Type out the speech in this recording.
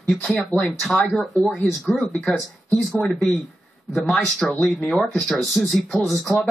You can't blame Tiger or his group because he's going to be the maestro leading the orchestra. As soon as he pulls his club